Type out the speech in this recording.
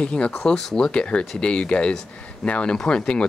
Taking a close look at her today, you guys. Now, an important thing with